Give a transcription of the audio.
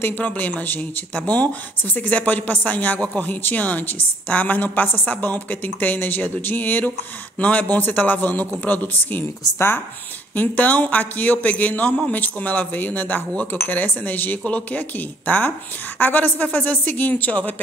Tem problema, gente, tá bom? Se você quiser, pode passar em água corrente antes, tá? Mas não passa sabão, porque tem que ter a energia do dinheiro. Não é bom você tá lavando com produtos químicos, tá? Então, aqui eu peguei normalmente como ela veio, né, da rua, que eu quero essa energia, e coloquei aqui, tá? Agora, você vai fazer o seguinte, ó, vai pegar